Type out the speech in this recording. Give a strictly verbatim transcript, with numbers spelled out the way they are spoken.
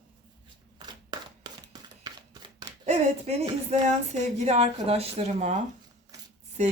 Evet, beni izleyen sevgili arkadaşlarıma,